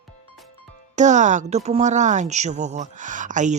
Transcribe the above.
Так, до помаранчевого. А.